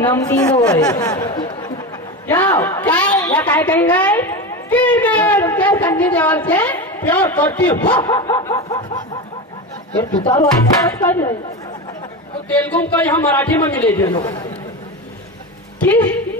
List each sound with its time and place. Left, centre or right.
0.0 s a woman's voice: centre
8.6 s speech: left
11.1 s a woman's voice: centre
12.4 s a woman's voice: centre
15.8 s a woman's voice: centre